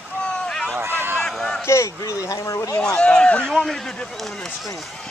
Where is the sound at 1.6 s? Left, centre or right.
Left.